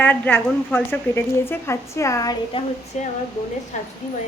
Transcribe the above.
আর dragon ফল সব কেটে দিয়েছে, খাচ্ছে। আর এটা হচ্ছে আমার বোনের শাশুড়ি মায়ের।